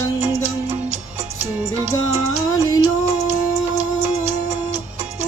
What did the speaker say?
రంగం సుడిగాలిలో.